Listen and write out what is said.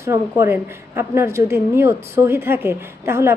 করেন, আপনার যদি নিয়ত সহি থাকে তাহলে।